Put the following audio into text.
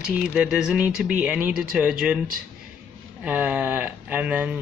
There doesn't need to be any detergent, and then